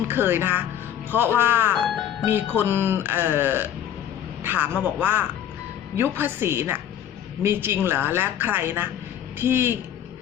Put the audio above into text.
เคยนะคะ เพราะว่ามีคน ถามมาบอกว่า ยุคภาษีน่ะ มีจริงเหรอและใครนะที่